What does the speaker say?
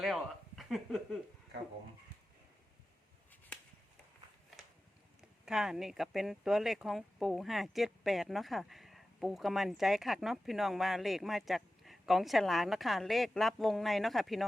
แล้ว ครับผม ค่ะนี่ก็เป็นตัวเลขของปู่578เนาะค่ะ ปู่ก็มั่นใจคักเนาะพี่น้องว่าเลขมาจากกองฉลากเนาะค่ะเลขลับวงในเนาะค่ะพี่น้อง